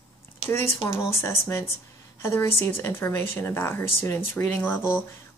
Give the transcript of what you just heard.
Through these formal assessments, Heather receives information about her students' reading level,